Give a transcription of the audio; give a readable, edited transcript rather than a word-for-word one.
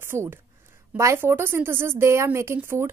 Food. By photosynthesis they are making food.